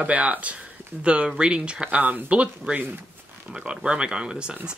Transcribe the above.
About the reading, bullet reading, oh my god, where am I going with this sentence?